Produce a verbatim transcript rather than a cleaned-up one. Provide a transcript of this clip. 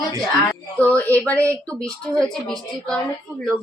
আর তো এবারে একটু বৃষ্টি হয়েছে, বৃষ্টির কারণে খুব লোক।